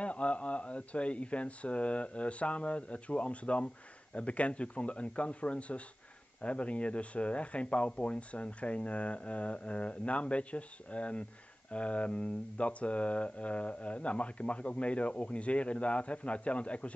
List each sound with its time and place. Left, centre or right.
0.0 s speech: left